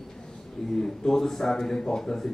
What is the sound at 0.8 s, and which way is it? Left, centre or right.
A man's voice, centre.